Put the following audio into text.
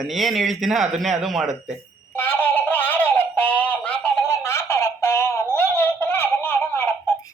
ನಾನು ಏನು ಹೇಳ್ತೀನೋ ಅದನ್ನೇ ಅದು ಮಾಡುತ್ತೆ. ಹಾಡು ಹೇಳಿದ್ರೆ ಹಾಡು ಹೇಳುತ್ತೆ, ಮಾತಾಡಿದ್ರೆ ಮಾತಾಡುತ್ತೆ, ನೀನ್ ಹೇಳ್ತೀನೋ ಅದನ್ನೇ ಅದು ಮಾಡುತ್ತೆ.